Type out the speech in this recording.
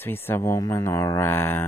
Swiss woman or